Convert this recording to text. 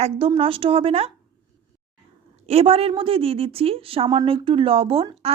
একদম নষ্ট হবে না। এবার এর মধ্যে দিয়ে দিচ্ছি সামান্য একটু লবণ।